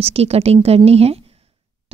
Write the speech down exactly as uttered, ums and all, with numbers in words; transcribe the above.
इसकी कटिंग करनी है।